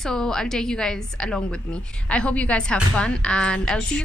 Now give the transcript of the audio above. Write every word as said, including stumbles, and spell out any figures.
So I'll take you guys along with me. I hope you guys have fun and I'll see you.